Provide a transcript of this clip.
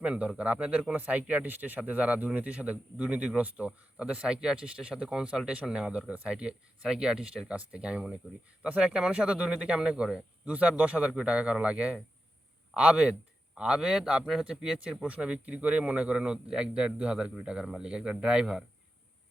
দরকার। আপনাদের কোনো সাইকিয়াট্রিস্টের সাথে, যারা দুর্নীতির সাথে দুর্নীতিগ্রস্ত, তাদের সাইকিয়াট্রিস্টের সাথে কনসালটেশন নেওয়া দরকার সাইকিয়াট্রিস্টের কাছ থেকে, আমি মনে করি। তাছাড়া একটা মানুষ এত দুর্নীতি কেমনে করে? 2-4-10 হাজার কোটি টাকা কারো লাগে? আবেদ আবেদ আপনার হচ্ছে পিএসসির প্রশ্ন বিক্রি করে মনে করেন 1-1.5-2 হাজার কোটি টাকার মালিক, একটা ড্রাইভার।